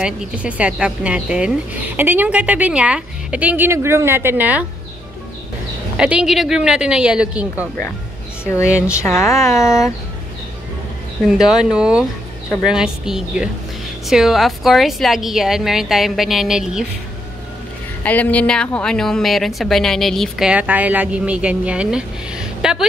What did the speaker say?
Dito sa setup natin. And then yung katabi niya, ito yung ginugroom natin na yellow king cobra. So, ayan siya. Ganda, no? Sobrang astig. So, of course, lagi yan. Meron tayong banana leaf. Alam niyo na kung ano meron sa banana leaf, kaya tayo lagi may ganyan. Tapos,